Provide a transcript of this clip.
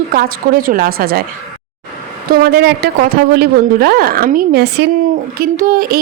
কাজ করে চলে আসা যায়। তোমাদের একটা কথা বলি বন্ধুরা, আমি মেশিন কিন্তু এই